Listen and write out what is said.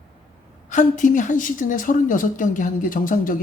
한 팀이 한 시즌에 36경기 하는 게 정상적인.